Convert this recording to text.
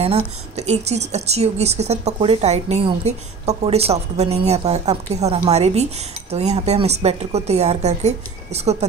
है ना, तो एक चीज़ अच्छी होगी इसके साथ, पकौड़े टाइट नहीं होंगे, पकौड़े सॉफ्ट बनेंगे आपके और हमारे भी। तो यहाँ पे हम इस बैटर को तैयार करके इसको।